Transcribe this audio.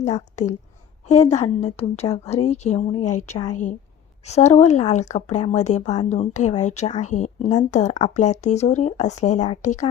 लागतील. हे धान्य तुमच्या घरी घेऊन यायचे आहे. सर्व लाल कपड्यामध्ये बांधून ठेवायचे आहे. नंतर आपल्या तिजोरी असलेल्या ठिकाणी.